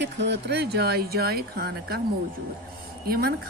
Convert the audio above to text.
خٲطرٕ جایہِ جایہِ خانقاہ موجوٗد۔ یِمن۔